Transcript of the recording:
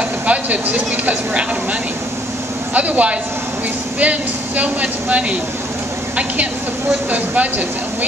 The budget just because we're out of money. Otherwise, we spend so much money, I can't support those budgets, and we